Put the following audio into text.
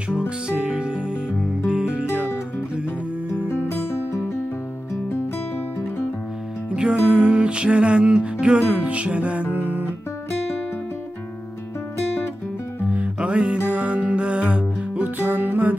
Çok sevdiğim bir yalandın. Gönül çelen, gönül çelen. Aynı anda utanmadan.